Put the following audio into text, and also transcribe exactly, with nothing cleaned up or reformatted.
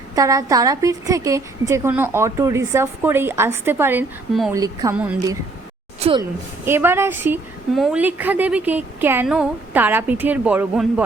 তারা তারাপীঠ থেকে যে কোনো অটো রিজার্ভ করেই আসতে পারেন মৌলিক্ষা মন্দির। চলুন এবার আসি মৌলিক্ষা দেবীকে কেন তারাপীঠের বড় বোন।